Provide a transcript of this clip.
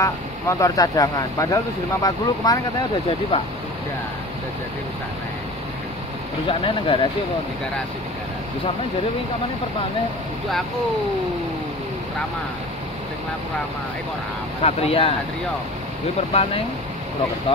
Motor cadangan. Padahal 7540 kemarin katanya udah jadi, Pak. Udah jadi, rusak nih. Rusaknya nang garasi apa? Di garasi, di garasi. Bisa main jadi wingi kamane perpane. Untuk aku Rama, sing mlaku Rama. Eh, kok Rama? Satria. Satrio. Kuwi perpane Purwokerto.